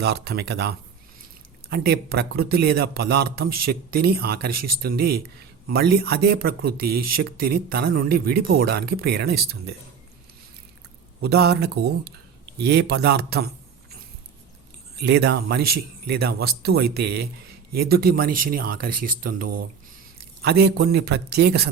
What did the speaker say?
పదార్థమే కదా. అంటే ప్రకృతి లేదా పదార్థం శక్తిని ఆకర్షిస్తుంది, మళ్ళీ అదే ప్రకృతి శక్తిని తన నుండి విడిపోవడానికి ప్రేరణ ఇస్తుంది. ఉదాహరణకు ఏ పదార్థం లేదా మనిషి లేదా వస్తువు అయితే ఎదుటి మనిషిని ఆకర్షిస్తుందో అదే కొన్ని ప్రత్యేక.